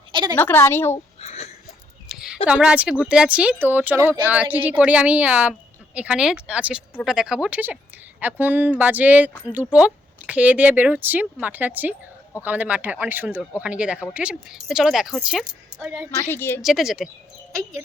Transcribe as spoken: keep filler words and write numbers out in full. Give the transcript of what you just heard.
নকরানি হো। তো আমরা আজকে ঘুরতে যাচ্ছি, তো চলো আহ, কি কি করি আমি আহ, এখানে আজকে পুরোটা দেখাবো, ঠিক আছে? এখন বাজে দুটো, খেয়ে দিয়ে বের হচ্ছি, মাঠে যাচ্ছি। ওকে আমাদের মাঠটা অনেক সুন্দর, ওখানে গিয়ে দেখাবো, ঠিক আছে? তো চলো দেখা হচ্ছে মাঠে গিয়ে। যেতে যেতে। এই।